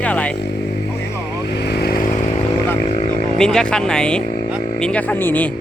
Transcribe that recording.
อะไร วินกับคันไหน วินกับคันนี้นี่